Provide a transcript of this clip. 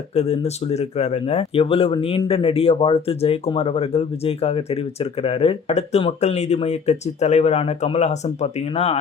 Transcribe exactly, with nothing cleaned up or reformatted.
தக்கதுன்னு சொல்லியிருக்கிறாருங்க. எவ்வளவு நீண்ட நெடிய வாழ்த்து ஜெயக்குமார் அவர்கள் விஜய்க்காக தெரிவிச்சிருக்கிறாரு. அடுத்து மக்கள் நீதி மய்ய கட்சி தலைவரான கமலஹாசன் பார்த்தீங்கன்னா.